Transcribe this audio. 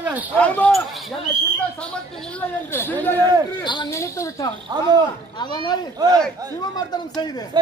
எனக்கு இந்த சமத்து இல்லை என்று அவன் நினைத்து விட்டான். அவனை சிவமர்த்தனம் செய்து.